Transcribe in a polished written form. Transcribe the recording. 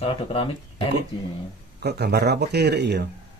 Kalau ada keramik elit ini. Kok gambar apa kiri ya?